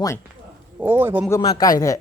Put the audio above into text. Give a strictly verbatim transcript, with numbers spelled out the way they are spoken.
ห่วย โอ้ย ผมคือมาไกลแท้